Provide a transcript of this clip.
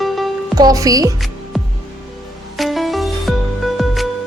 Coffee.